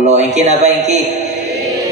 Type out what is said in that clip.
Èngghi napa èngghi?